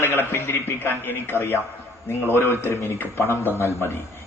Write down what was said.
ആളുകളെ പിന്തിരിപ്പിക്കാൻ എനിക്കറിയാം. നിങ്ങൾ ഓരോരുത്തരും എനിക്ക് പണം തന്നാൽ മതി.